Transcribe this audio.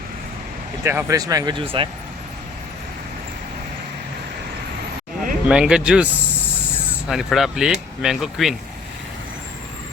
इथे हा fresh mango juice आहे. मँगो ज्यूस आणि पुढे आपली मँगो क्वीन.